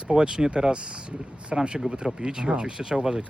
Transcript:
Społecznie teraz staram się go wytropić i oczywiście trzeba uważać.